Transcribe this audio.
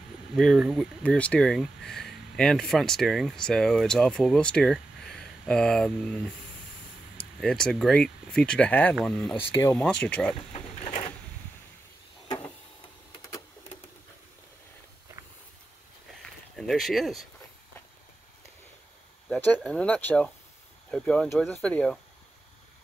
Rear steering and front steering, so it's all four-wheel steer. It's a great feature to have on a scale monster truck. And there she is. That's it in a nutshell. Hope you all enjoyed this video.